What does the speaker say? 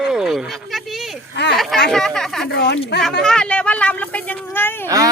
ก็ดี มันร้อน สัมภาษณ์เลยว่าลำแล้วเป็นยังไง